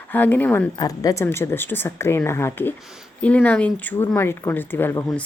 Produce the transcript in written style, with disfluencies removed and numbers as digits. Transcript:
ಹಾಗೆಯೇ ಒಂದು ಅರ್ಧ ಚಮಚದಷ್ಟು ಸಕ್ಕರೆಯನ್ನು ಹಾಕಿ, ಇಲ್ಲಿ ನಾವೇನು ಚೂರು ಮಾಡಿ ಇಟ್ಕೊಂಡಿರ್ತೀವಲ್ವ ಹುಣಸೆ.